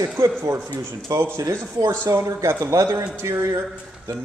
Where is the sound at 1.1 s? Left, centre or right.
Right.